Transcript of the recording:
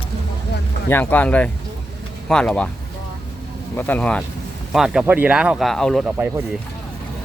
ย่างก้อนเลย ฮอดหรอวะ บ่ทันฮอดฮอดกับพอดีแล้วเขาก็เอารถออกไปพอดี